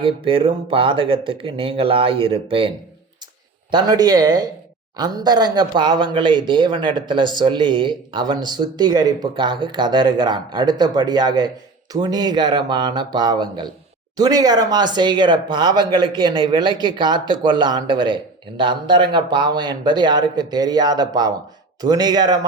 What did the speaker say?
பெரும் பாதகத்துக்கு நீங்களாயிருப்பேன். தன்னுடைய அந்தரங்க பாவங்களை தேவனிடத்துல சொல்லி அவன் சுத்திகரிப்புக்காக கதறுகிறான். அடுத்தபடியாக துணிகரமான பாவங்கள், துணிகரமாக செய்கிற பாவங்களுக்கு என்னை விலக்கி காத்து கொள்ள ஆண்டவரே. இந்த அந்தரங்க பாவம் என்பது யாருக்கு தெரியாத பாவம். துணிகரமாக.